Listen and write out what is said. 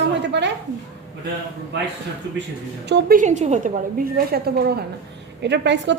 হতে পারে? ওটা 22 না 24 ইঞ্চি। 24 ইঞ্চি হতে পারে, 20-22 এত বড় হয় না। এটার প্রাইস কত?